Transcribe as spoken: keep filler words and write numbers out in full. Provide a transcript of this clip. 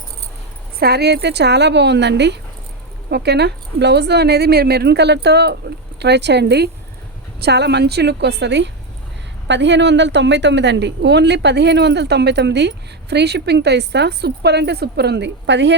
శారీ అయితే చాలా బాగుందండి, ఓకేనా? బ్లౌజ్ అనేది మీరు మెరూన్ కలర్తో ట్రై చేయండి, చాలా మంచి లుక్ వస్తుంది. పదిహేను వందల తొంభై తొమ్మిది అండి, ఓన్లీ పదిహేను వందల తొంభై తొమ్మిది, ఫ్రీ షిప్పింగ్తో ఇస్తా. సూపర్ అంటే సూపర్ ఉంది. పదిహేను.